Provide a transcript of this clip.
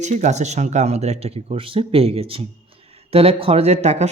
গাছের সংখ্যা আমাদের একটা কি করছে পেয়ে গেছি। তাহলে খরচের টাকা।